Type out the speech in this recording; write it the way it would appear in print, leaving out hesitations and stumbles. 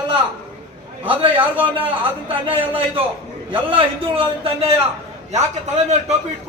ಅಲ್ಲ, ಆದ್ರೆ ಯಾರಿಗೂ ಆದಂತ ಅನ್ಯಾಯ ಅಲ್ಲ ಇದು, ಎಲ್ಲ ಹಿಂದೂಗಳಾದಂತ ಅನ್ಯಾಯ. ಯಾಕೆ ತಲೆ ಮೇಲೆ ಟೋಪಿ ಇಟ್ಕೊಂಡು?